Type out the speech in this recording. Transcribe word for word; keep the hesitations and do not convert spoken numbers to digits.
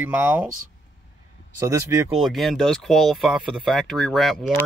Miles. So this vehicle again does qualify for the factory wrap warranty.